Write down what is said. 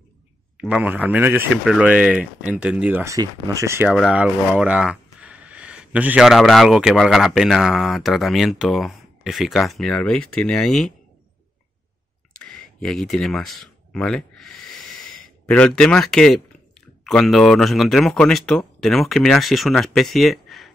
Vamos, al menos yo siempre lo he entendido así. No sé si habrá algo ahora. No sé si ahora habrá algo que valga la pena, tratamiento eficaz. Mirad, ¿veis? Tiene ahí. Y aquí tiene más, ¿vale? Pero el tema es que cuando nos encontremos con esto, tenemos que mirar si es una especie.